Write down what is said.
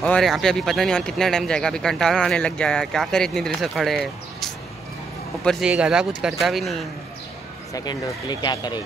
और यहाँ पे अभी पता नहीं और कितना टाइम जाएगा, अभी कंटाला आने लग गया है, क्या करें इतनी देर से खड़े हैं। ऊपर से ये गधा कुछ करता भी नहीं है। सेकंड डोज के लिए क्या करें?